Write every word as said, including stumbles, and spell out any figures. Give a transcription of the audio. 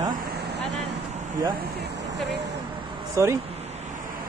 Huh? Banana. Yeah. Sorry?